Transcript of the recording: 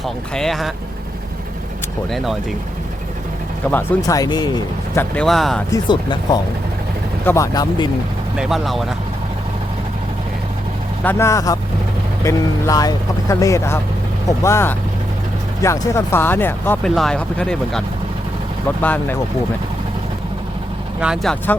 ของแท้ฮะ โหแน่นอนจริง กระบะสุนชัยนี่จัดได้ว่าที่สุดนะของ กระบะดำดินในบ้านเราอะนะ ด้านหน้าครับ เป็นลายพระพิฆเนศนะครับ ผมว่า อย่างเช่นกันฟ้าเนี่ยก็เป็นลายพระพิฆเนศเหมือนกัน รถบ้านในหัวภูมิเนี่ย งานจากช่าง